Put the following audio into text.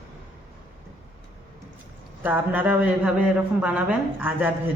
তা আপনারাও এভাবে এরকম বানাবেন। আজ আর।